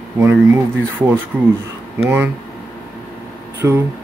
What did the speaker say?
You want to remove these four screws. 1, 2,